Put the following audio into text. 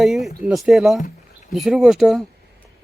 नसते याला. दुसरी गोष्ट.